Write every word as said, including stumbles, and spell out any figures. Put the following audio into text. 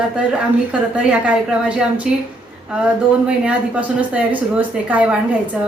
तर आम्ही खरं तर ह्या कार्यक्रमाची आमची अ, दोन महिन्या आधीपासूनच तयारी सुरू असते, काय वाण घ्यायचं.